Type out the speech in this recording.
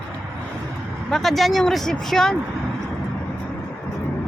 Baka dyan yung reception.